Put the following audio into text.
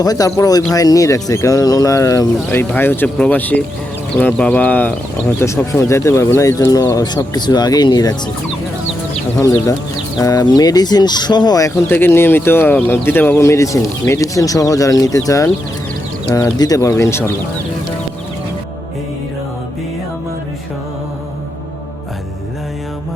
হয়, তারপরে ওই ভাই নিয়ে রাখছে, কারণ ওনার এই ভাই হচ্ছে প্রবাসী, ওনার বাবা হয়তো সবসময় যেতে পারবে না, এই জন্য সব কিছু আগেই নিয়ে রাখছে। আলহামদুলিল্লাহ। মেডিসিন সহ এখন থেকে নিয়মিত দিতে পারবো। মেডিসিন সহ যারা নিতে চান দিতে পারবো ইনশাল্লাহ। এই রবি আমার সব, আল্লাহ।